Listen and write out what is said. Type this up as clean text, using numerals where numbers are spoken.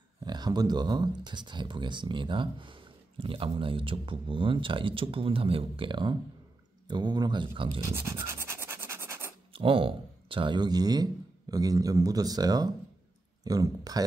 한 번 더 테스트 해 보겠습니다. 아무나 이쪽 부분, 자, 이쪽 부분도 한번 해볼게요. 이 부분을 가지고 강조하겠습니다. 자, 여기 묻었어요. 이거는.